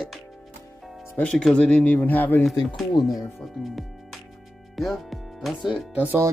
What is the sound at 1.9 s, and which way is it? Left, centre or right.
Speech, left.